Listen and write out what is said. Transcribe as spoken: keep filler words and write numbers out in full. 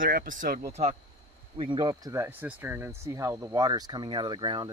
Another episode, we'll talk, we can go up to that cistern and see how the water's coming out of the ground.